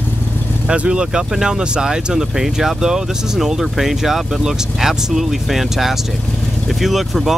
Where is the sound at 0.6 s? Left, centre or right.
Right.